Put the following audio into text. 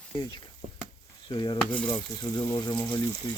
Все, я розібрався, сюди ложимо голівку.